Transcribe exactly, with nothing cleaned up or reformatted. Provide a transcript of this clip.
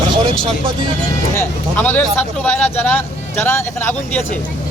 অনেক সাংবাদিক। হ্যাঁ, আমাদের ছাত্র ভাইরা যারা যারা এখানে আগুন দিয়েছে।